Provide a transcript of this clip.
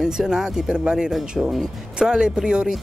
Pensionati per varie ragioni. Tra le priorità